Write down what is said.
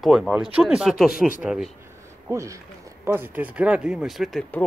Pojma, ali čudni su to sustavi. Kužiš, pazi, te zgrade imaju sve te.